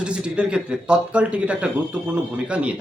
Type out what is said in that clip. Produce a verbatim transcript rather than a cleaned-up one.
টিকিটের ক্ষেত্রে তৎকাল টিকিট একটা গুরুত্বপূর্ণ ভূমিকা নিয়ে থাকে।